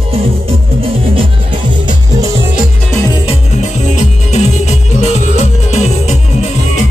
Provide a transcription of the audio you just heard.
(no speech)